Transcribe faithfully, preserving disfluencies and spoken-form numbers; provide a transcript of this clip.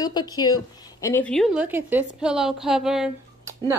Super cute. And if you look at this pillow cover, no,